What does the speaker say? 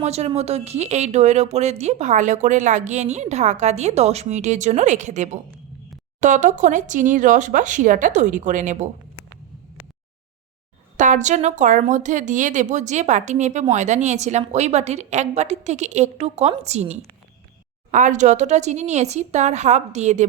চামচের মতো ঘি এই ডোয়ের ওপরে দিয়ে ভালো করে লাগিয়ে নিয়ে ঢাকা দিয়ে 10 মিনিটের জন্য রেখে দেব। ততক্ষণে চিনির রস বা শিরাটা তৈরি করে নেব। তার জন্য কড়ার মধ্যে দিয়ে দেব যে বাটি মেপে ময়দা নিয়েছিলাম ওই বাটির এক বাটির থেকে একটু কম চিনি, আর যতটা চিনি নিয়েছি তার হাফ দিয়ে দেব।